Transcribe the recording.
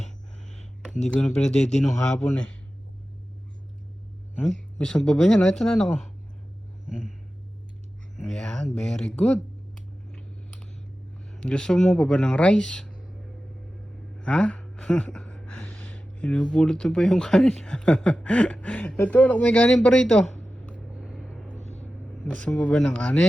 Hindi ko na pinadede nung hapon eh. Ay, gusto pa ba niya? No? Ito na ako. Ayan, very good. Gusto mo pa ba ng rice? Ha? Pinupulot mo pa yung kanin. Ito, anak, may kanin pa rito. Gusto mo ba ng kanin?